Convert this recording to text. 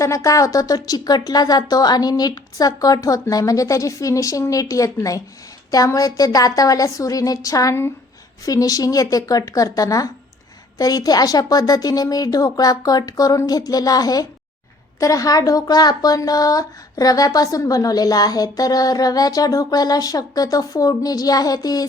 काय होतं, तो चिकटला जातो आणि नीटचा कट होत नाही, म्हणजे त्याची फिनिशिंग नीट येत नाही. त्यामुळे ते दातावाल्या सुरीने छान फिनिशिंग येते कट करताना. तर इथे अशा पद्धतीने मी ढोकळा कट करून घेतलेला आहे. तर हा ढोकळा आपण रव्यापासून बनवलेला आहे. तर रव्याच्या ढोकळ्याला शक्यतो फोडणी जी आहे ती